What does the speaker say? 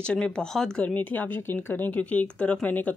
Kitchen में बहुत गर्मी थी, आप यकीन करें, क्योंकि एक तरफ मैंने।